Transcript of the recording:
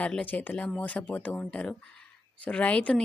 చేతిలో మోసపోతూ ఉంటారు. సో రైతుని.